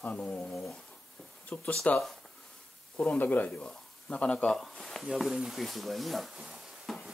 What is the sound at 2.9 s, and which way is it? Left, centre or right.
Speech, left.